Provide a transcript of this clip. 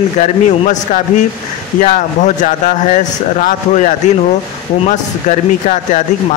गर्मी उमस का भी या बहुत ज़्यादा है, रात हो या दिन हो, उमस गर्मी का अत्यधिक।